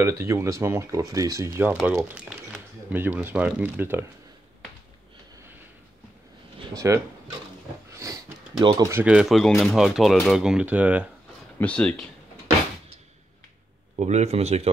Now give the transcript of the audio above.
Lite jordnötssmörmackor för det är så jävla gott med jordnötssmörbitar. Ska se här. Jakob försöker få igång en högtalare och dra igång lite musik. Vad blir det för musik då?